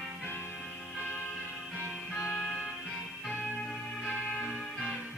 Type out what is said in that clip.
(no speech)